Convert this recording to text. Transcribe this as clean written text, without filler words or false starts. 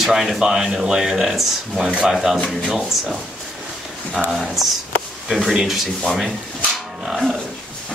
Trying to find a layer that's more than 5,000 years old, so it's been pretty interesting for me. And,